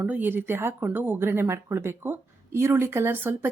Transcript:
ಈ ರೀತಿ ಹಾಕ್ಕೊಂಡು ಒಗ್ಗರಣೆ ಮಾಡ್ಕೊಳ್ಬೇಕು. ಈರುಳ್ಳಿ ಕಲರ್ ಸ್ವಲ್ಪ.